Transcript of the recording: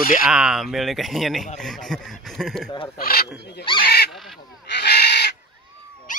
Diambil nih kayaknya nih.